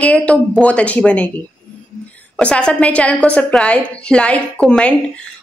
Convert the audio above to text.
तो बहुत अच्छी बनेगी। और साथ साथ मेरे चैनल को subscribe, like, comment.